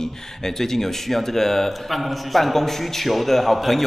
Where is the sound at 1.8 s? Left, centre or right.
Centre.